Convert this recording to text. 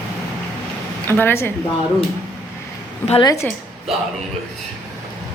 ভালো আছে? দারুণ। ভালো হয়েছে? দারুণ হয়েছে।